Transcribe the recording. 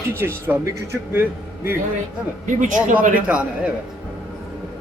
İki çeşit var. Bir küçük, bir büyük. Evet. Değil mi? Bir buçuk yaparım. Ondan bir tane, evet.